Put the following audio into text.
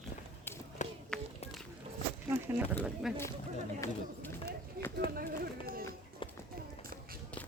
সমস্যা নেই, লাগবে।